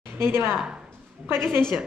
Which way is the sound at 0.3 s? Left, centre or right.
Right.